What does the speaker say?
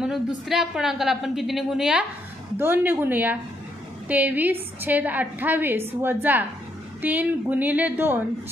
म्हणून दुसऱ्या अपूर्णांकाला आपण कितीने गुणूया? 2ने गुणूया. 23/28 वजा 3 गुणिले 2.